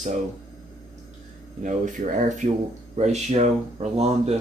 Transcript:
So, you know, if your air fuel ratio or lambda